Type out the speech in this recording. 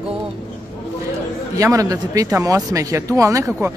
Ja moram da te pitam, osmeh je tu, ali nekako.